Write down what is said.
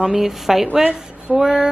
Me fight with for